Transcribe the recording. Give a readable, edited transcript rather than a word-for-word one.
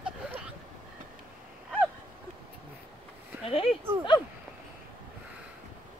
Ready? Oh.